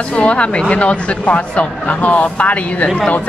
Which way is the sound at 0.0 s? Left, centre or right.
Centre.